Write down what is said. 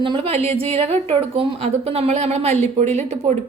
നമ്മൾ വലിയ ജീരകം ഇട്ട് കൊടുക്കും. അതിപ്പോൾ നമ്മൾ നമ്മളെ മല്ലിപ്പൊടിയിലിട്ട്.